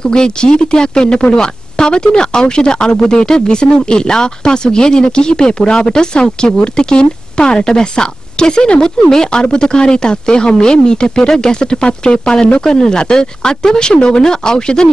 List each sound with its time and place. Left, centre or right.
0.0 s speech: left